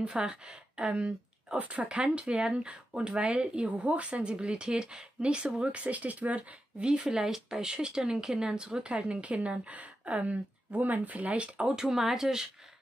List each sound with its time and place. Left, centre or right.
0.1 s speech: right
1.6 s a woman's voice: right
1.9 s speech: right
6.8 s a woman's voice: right
11.7 s speech: centre